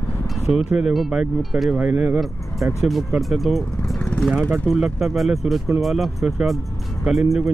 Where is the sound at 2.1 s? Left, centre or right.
Centre.